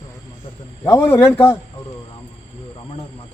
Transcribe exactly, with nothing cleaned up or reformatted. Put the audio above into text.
ಯಾವನು ರೇಣುಕಾ? ಅವರು ರಾಮ, ಇದು ರಾಮಣ್ಣವ್ರು.